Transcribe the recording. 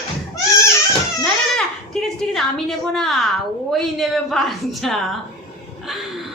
না না না না, ঠিক আছে ঠিক আছে, আমি নেবো না, ওই নেবে পার্কটা।